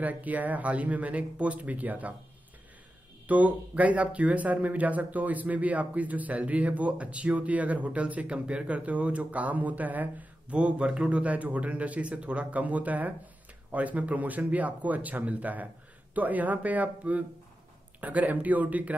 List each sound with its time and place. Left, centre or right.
0.0 s speech: right
3.3 s a man's voice: right